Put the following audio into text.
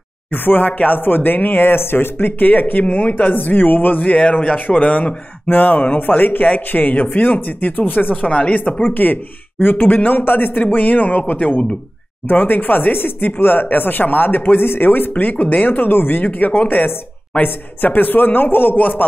Que foi hackeado foi o DNS. Eu expliquei aqui, muitas viúvas vieram já chorando. Não, eu não falei que é exchange. Eu fiz um título sensacionalista porque o YouTube não está distribuindo o meu conteúdo. Então eu tenho que fazer esse tipo, essa chamada, depois eu explico dentro do vídeo o que que acontece. Mas se a pessoa não colocou as palavras